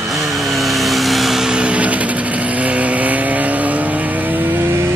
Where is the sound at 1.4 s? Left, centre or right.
Right.